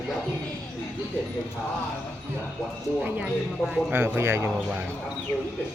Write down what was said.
พญายมบาล เออพญายมบาล